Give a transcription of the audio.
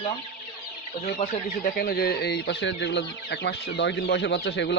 ওই যে ওই পাশে কিছু দেখেন, ওই যে এই পাশে যেগুলো 1 মাস 10 দিন বয়সের বাচ্চা সেগুলো।